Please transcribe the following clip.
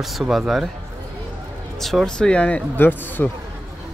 Su pazarı. Çorsu yani dört su.